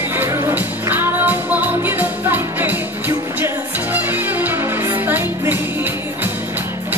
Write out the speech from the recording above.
You. I don't want you to fight me. You can just spite me.